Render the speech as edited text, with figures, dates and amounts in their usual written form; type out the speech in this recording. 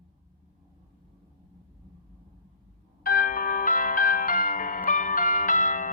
(no speech)